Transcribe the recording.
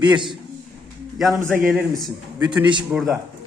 Bir. Yanımıza gelir misin? Bütün iş burada.